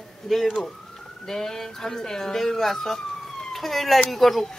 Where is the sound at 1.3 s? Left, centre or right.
Centre.